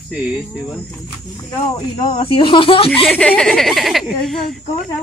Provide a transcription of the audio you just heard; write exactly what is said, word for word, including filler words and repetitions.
Sí, sí, bueno. Y luego, y luego así. Eso, ¿cómo se llama?